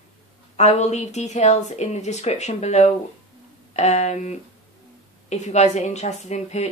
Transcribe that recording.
I will leave details in the description below if you guys are interested in